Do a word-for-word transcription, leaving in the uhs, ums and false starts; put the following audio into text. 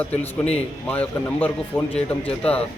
తెలుసుకుని మా యొక్క నెంబర్కు ఫోన్ చేయటం చేత.